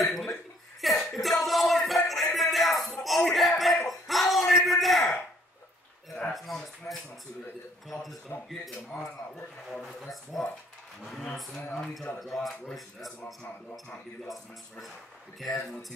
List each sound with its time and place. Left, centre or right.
0.0 s chuckle: centre
0.9 s music: centre
3.3 s a sound: centre
6.3 s a sound: centre
9.7 s speech: centre
13.2 s music: left
14.2 s speech: centre